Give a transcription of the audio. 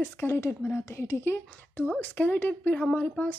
Skeleton बनाते हैं, ठीक है। तो स्केलेटन फिर हमारे पास।